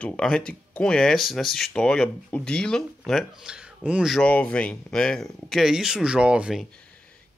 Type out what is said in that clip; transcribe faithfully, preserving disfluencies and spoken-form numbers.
A gente conhece nessa história o Dylan, né? Um jovem, né? O que é isso, jovem?